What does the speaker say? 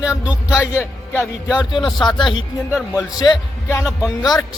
આમ દુઃખ થાય છે કે આ વિદ્યાર્થીઓને સાચા હિતની અંદર મળશે કે આના ભંગાર.